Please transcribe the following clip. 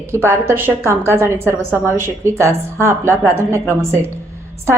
की पारदर्शक कामकाज आणि सर्वसमावेशक विकास हा आपला प्राधान्यक्रम असेल.